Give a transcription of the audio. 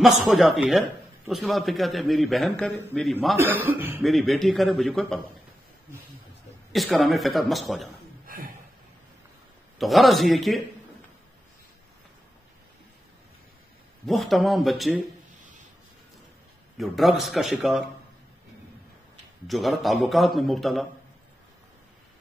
मस्ख हो जाती है तो उसके बाद फिर कहते हैं मेरी बहन करे, मेरी माँ करे, मेरी बेटी करे, मुझे कोई परवाह नहीं। इसका नाम है फितरत मस्ख हो जाना। तो गरज ये कि वो तमाम बच्चे जो ड्रग्स का शिकार, जो गलत ताल्लुकात में मुब्तला।